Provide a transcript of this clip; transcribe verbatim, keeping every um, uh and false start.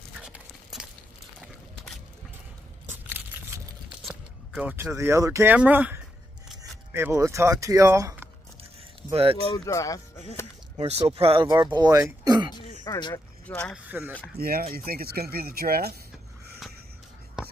Go to the other camera, be able to talk to y'all. But Hello, giraffe. We're so proud of our boy. Or not giraffe in it. Yeah, you think it's gonna be the giraffe?